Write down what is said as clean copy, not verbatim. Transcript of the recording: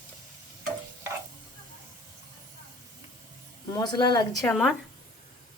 মশলা লাগছে আমার।